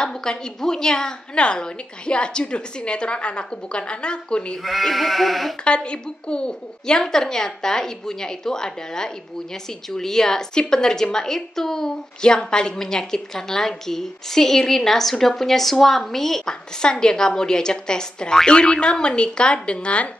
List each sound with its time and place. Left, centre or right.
0.0 s a woman's voice: centre
4.6 s sheep: centre
5.6 s a woman's voice: left